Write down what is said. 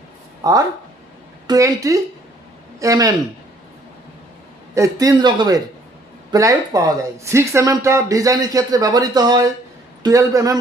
আর 20 mm, এই তিন রকমের প্লাইউড পাওয়া যায়। 6 mmটা ডিজাইনের ক্ষেত্রে ব্যবহৃত হয়, 12 mm।